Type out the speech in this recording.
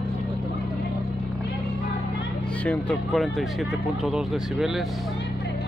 147.2 decibeles.